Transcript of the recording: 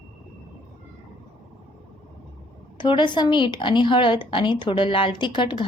थोडंसं मीठ आणि हळद आणि थोडं लाल तिखट.